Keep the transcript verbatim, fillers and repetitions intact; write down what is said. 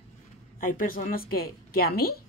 Hay personas que, que a mí.